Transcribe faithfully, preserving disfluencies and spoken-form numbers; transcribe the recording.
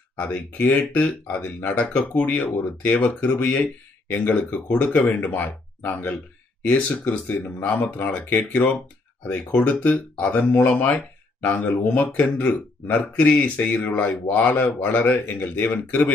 அதை கேட்டு அதில் நடக்கக்கூடிய ஒரு தேவ கிருபையை எங்களுக்கு கொடுக்க வேண்டுமாய் நாங்கள் இயேசு கிறிஸ்து என்னும் நாமத்தினால கேட்கிறோம். அதை கொடுத்து அதன் மூலமாய் நாங்கள் உமக்கென்று நற்கிரியை செய்கிறவர்களாய் வாழ வளர எங்கள் தேவன் கிருபை.